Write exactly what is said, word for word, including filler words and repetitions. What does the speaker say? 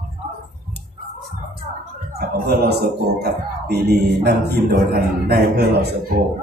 ครับอำเภอเลาสโกครับปีนี้นำทีมโดยท่านนายอำเภอเลาสโก